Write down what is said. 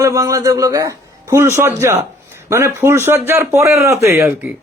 বাংলাতে ওগুলোকে? ফুলশয্যা, মানে ফুলশয্যার পরের রাতে আর কি।